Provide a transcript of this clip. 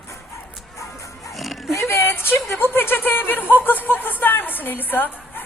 Evet, şimdi bu peçeteye bir hokus pokus der misin Elisa?